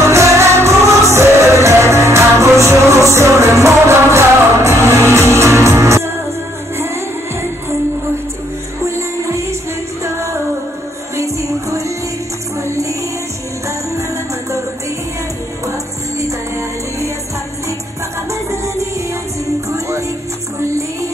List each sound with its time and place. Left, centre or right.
0.0 s music: right
8.8 s music: right
11.1 s music: right
18.3 s music: right